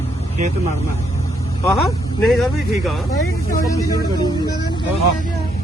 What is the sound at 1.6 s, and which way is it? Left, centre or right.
Speech, centre.